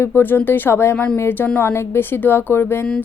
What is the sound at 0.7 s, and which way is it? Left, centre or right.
Speech, left.